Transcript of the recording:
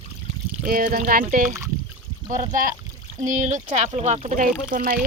ఏ విధంగా అంటే బురద నీళ్ళు చేపలు ఒక్కటిగా ఎత్తుకున్నాయి.